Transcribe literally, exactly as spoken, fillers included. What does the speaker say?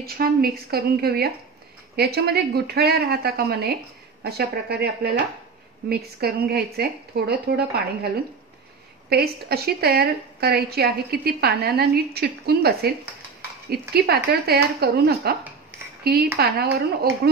छान मिक्स करून घेऊया. याच्यामध्ये गुठळ्या राहता कामा नये, अशा प्रकारे आपल्याला मिक्स करून घ्यायचे, थोडं थोडं पाणी घालून. पेस्ट अशी तयार करायची आहे की ती पानांना नीट चिटकून बसेल. इतकी पातळ तयार करू नका की पानावरून ओघळून.